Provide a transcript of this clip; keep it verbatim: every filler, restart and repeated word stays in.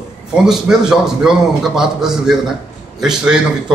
Foi um dos primeiros jogos meu no, no Campeonato Brasileiro, né? Eu estreiei no Vitória.